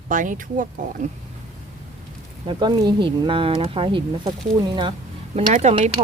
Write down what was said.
ไปให้ทั่วก่อน แล้วก็มีหินมานะคะ หินมาสักครู่นี้นะ มันน่าจะไม่พอ